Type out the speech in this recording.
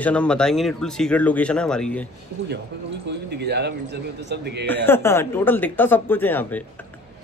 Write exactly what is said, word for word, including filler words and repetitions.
हम बताएंगे नहीं, total secret location है हमारी ये। यहाँ पे कभी कोई भी दिख जाएगा विंडसर में तो सब दिखेगा यार। टोटल दिखता सब कुछ है यहाँ पे।